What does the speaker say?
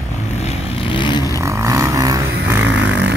(no speech)